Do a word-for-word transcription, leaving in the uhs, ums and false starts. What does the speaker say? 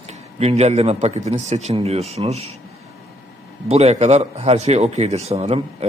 Güncelleme paketini seçin diyorsunuz. Buraya kadar her şey okeydir sanırım.